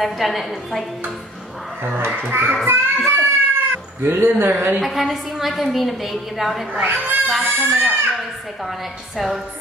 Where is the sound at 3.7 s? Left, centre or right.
Right.